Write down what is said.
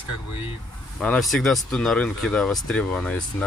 Как бы и... Она всегда на рынке, да, востребована. Если на